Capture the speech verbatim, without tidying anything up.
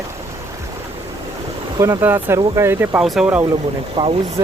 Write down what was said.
पण आता सर्व काय आहे ते पावसावर अवलंबून आहे. पाऊस जर